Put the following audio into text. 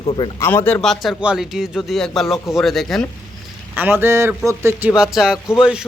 করবেন। আমাদের বাচ্চার কোয়ালিটি যদি একবার লক্ষ্য করে দেখেন, আমাদের প্রত্যেকটি বাচ্চা খুবই।